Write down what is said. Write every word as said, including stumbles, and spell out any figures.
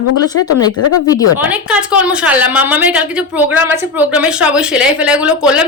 সেটা তোমরা দেখতে থাকো ভিডিও। অনেক কাজকর্ম সারলাম। মামামের কালকে যে প্রোগ্রাম আছে, প্রোগ্রামের সব ওই সেলাই ফেলাইগুলো করলাম।